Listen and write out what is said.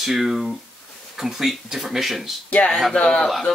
To complete different missions. Yeah, and the